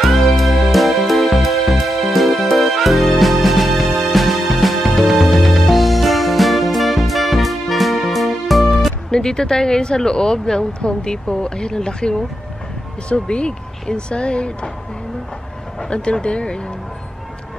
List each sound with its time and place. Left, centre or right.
0.0 s music: centre
9.1 s speech: centre
15.9 s speech: left